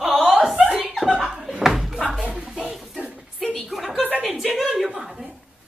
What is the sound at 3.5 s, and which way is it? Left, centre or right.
Speech, centre.